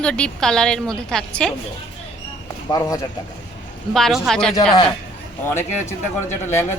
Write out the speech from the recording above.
Deep কালারের মধ্যে থাকছে। 12,000 টাকা। 12,000 টাকা। অনেকে চিন্তা করে যে এটা লেহেঙ্গা।